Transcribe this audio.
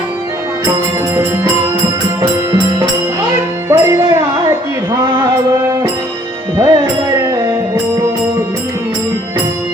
परिमळाची धाव भ्रमर ओढी.